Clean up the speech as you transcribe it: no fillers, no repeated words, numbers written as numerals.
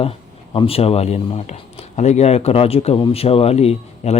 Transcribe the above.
వంశావళి అన్నమాట. అలాగే ఆ యొక్క రాజు యొక్క వంశావళి ఎలా